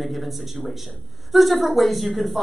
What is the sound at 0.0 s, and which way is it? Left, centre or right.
Speech, centre.